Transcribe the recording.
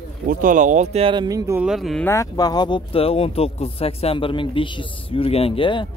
O'rtoqlar, 6,5 ming dollar naq baho bo'pti 19 81 500 yurganga.